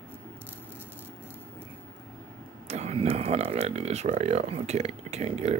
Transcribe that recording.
Oh no, I'm not gonna do this right, y'all. I can't get it.